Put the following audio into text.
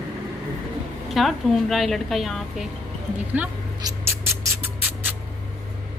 क्या ढूंढ रहा है लड़का यहाँ पे, देखना।